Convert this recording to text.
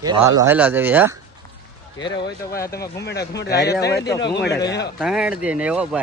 હાલો હાલા જવી હે. ઘેરે હોય તો ભાઈ તમે ઘુમેડા ઘુમેડા. ઘરે હોય તો ઘુમેડા 3 દી ને એવો ભાઈ.